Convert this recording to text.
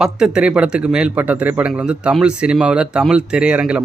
10 திரைப்படத்துக்கு மேற்பட்ட திரைப்படங்கள் வந்து தமிழ் சினிமாவில் தமிழ் திரையரங்கில்.